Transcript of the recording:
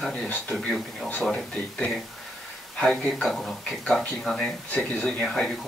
カリエスという病気に襲われていて、肺結核の結核菌がね、脊髄に入り込